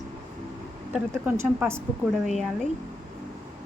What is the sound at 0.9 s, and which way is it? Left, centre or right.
Speech, centre.